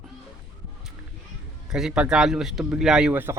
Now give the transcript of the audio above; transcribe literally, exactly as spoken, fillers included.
Kasi pagka lumabas ito bigla yung aso.